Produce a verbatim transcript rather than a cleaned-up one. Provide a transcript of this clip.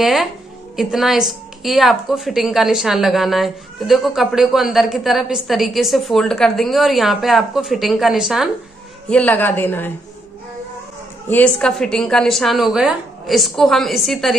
है, इतना इसकी आपको फिटिंग का निशान लगाना है। तो देखो कपड़े को अंदर की तरफ इस तरीके से फोल्ड कर देंगे और यहाँ पे आपको फिटिंग का निशान ये लगा देना है। ये इसका फिटिंग का निशान हो गया। इसको हम इसी तरीके।